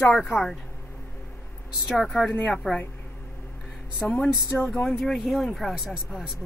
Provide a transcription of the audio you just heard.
Star card. Star card in the upright. Someone's still going through a healing process, possibly.